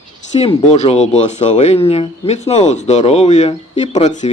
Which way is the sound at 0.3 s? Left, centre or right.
Centre.